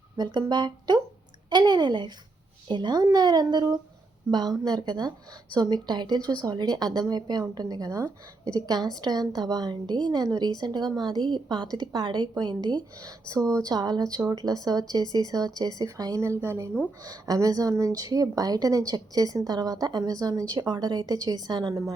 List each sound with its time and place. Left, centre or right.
0.2 s speech: right
3.0 s a woman's voice: right
13.0 s a woman's voice: right
13.7 s a woman's voice: right
16.2 s speech: right
17.0 s a woman's voice: right